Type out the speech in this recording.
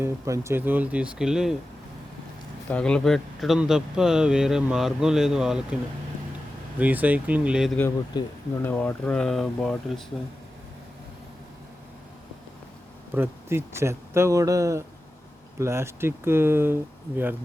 పంచాయతీ వాళ్ళు తీసుకెళ్ళి తగలపెట్టడం తప్ప వేరే మార్గం లేదు వాళ్ళకి. రీసైక్లింగ్ లేదు కాబట్టి. మన వాటర్ బాటిల్స్, ప్రతి చెత్త కూడా ప్లాస్టిక్ వ్యర్థ.